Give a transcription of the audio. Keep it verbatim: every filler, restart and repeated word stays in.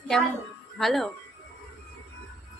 কেমন? ভালো।